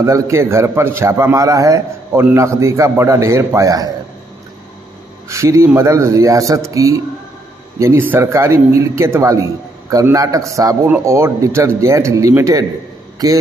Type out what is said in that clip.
मदल के घर पर छापा मारा है और नकदी का बड़ा ढेर पाया है। श्री मदल रियासत की यानी सरकारी मिल्कियत वाली कर्नाटक साबुन और डिटर्जेंट लिमिटेड के।